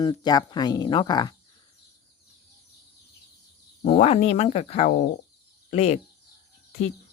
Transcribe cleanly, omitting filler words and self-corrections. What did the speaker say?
จับให้เนาะค่ะ เมื่อวานนี้มันก็เข้า เลข ที่